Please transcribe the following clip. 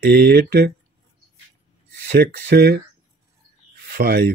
865.